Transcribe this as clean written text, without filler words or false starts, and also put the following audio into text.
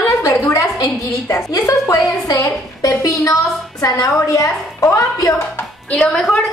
Las verduras en tiritas. Y estas pueden ser pepinos, zanahorias o apio. Y lo mejor